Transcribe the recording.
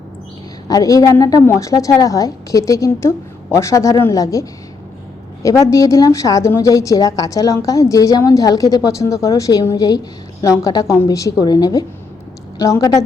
আর এই রান্নাটা মশলা ছাড়া হয়, খেতে কিন্তু অসাধারণ লাগে। এবার দিয়ে দিলাম স্বাদ অনুযায়ী চেরা কাঁচা লঙ্কা। যে যেমন ঝাল খেতে পছন্দ করো সেই অনুযায়ী লঙ্কাটা কম বেশি করে নেবে। লঙ্কাটা।